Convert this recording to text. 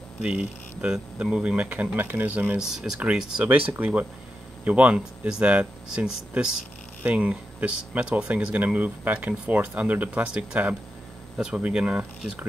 The moving mechanism is greased. So basically what you want is that since this thing, this metal thing, is going to move back and forth under the plastic tab, that's what we're gonna just grease.